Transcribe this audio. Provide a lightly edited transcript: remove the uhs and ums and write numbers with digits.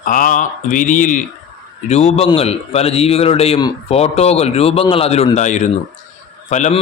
ആ വിരിയിൽ രൂപങ്ങൾ, പല ജീവികളുടെയും ഫോട്ടോകൾ, രൂപങ്ങൾ അതിലുണ്ടായിരുന്നു. ഫലം.